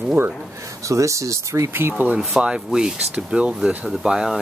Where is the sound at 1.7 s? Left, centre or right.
Right.